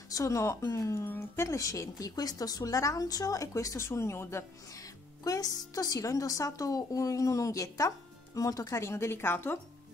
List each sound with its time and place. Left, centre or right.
0.1 s a woman's voice: left
1.0 s a woman's voice: left
4.7 s a woman's voice: left